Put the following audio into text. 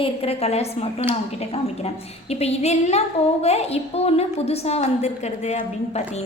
இருக்கிற கலர்ஸ் மட்டும் நான் உங்ககிட்ட காமிக்கிறேன். இப்போ இதெல்லாம் போக இப்போ ஒன்று புதுசாக வந்திருக்கிறது அப்படின்னு பார்த்தீங்கன்னா.